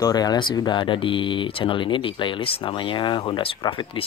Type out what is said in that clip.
Tutorialnya sudah ada di channel ini, di playlist namanya Honda Suprafit. Di